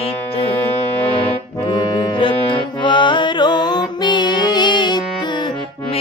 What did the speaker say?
گر رکھوارو میت۔